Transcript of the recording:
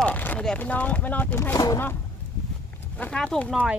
นี่แหละพี่น้องแม่น้องติมให้ดูเนาะ ราคาถูกหน่อย